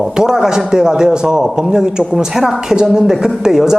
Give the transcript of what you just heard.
돌아가실 때가 되어서 법력이 조금 쇠락해졌는데 그때 여자